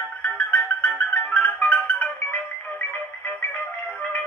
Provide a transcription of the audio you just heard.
(no speech)